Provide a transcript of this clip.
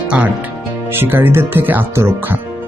8. শিকারীদের থেকে আত্মরক্ষা।